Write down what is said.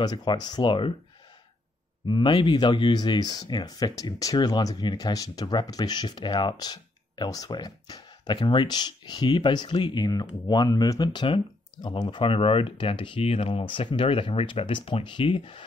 Guys are quite slow. Maybe they'll use these, in effect, interior lines of communication to rapidly shift out elsewhere. They can reach here, basically, in one movement turn along the primary road down to here, and then along the secondary. They can reach about this point here.